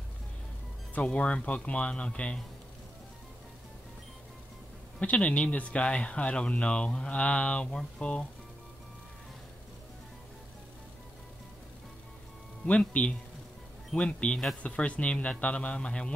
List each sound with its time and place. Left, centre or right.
0.9 s speech: centre
5.0 s speech: centre
12.6 s speech: centre